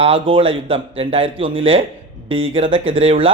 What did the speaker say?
ആഗോള യുദ്ധം. 2001 ഭീകരതക്കെതിരെയുള്ള.